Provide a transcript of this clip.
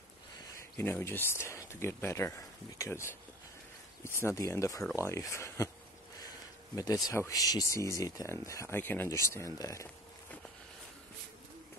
You know, just to get better, because it's not the end of her life. But that's how she sees it, and I can understand that.